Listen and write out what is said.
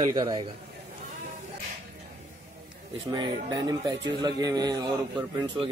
कर आएगा। इसमें डेनिम पैचेस लगे हुए हैं और ऊपर प्रिंट्स वगैरह।